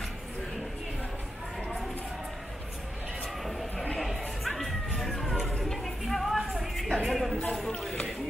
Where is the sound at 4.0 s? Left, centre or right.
Centre.